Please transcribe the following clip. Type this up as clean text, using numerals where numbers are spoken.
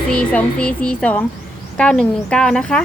424429119 นะคะ